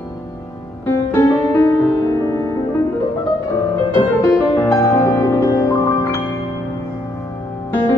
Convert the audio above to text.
(no speech)